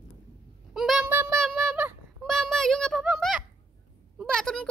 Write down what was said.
Mbak, mbak, mbak, mbak, mbak, mbak, mbak, yuk nggak apa-apa, mbak. Mbak turun ke